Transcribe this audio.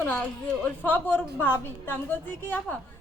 না যে ওর সব ওর ভাবি। তা আমি বলছি কি আপা।